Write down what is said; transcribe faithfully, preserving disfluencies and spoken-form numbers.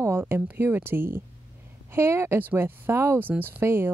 All impurity. Here is where thousands fail.